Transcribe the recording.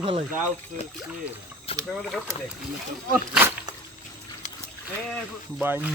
বাইন।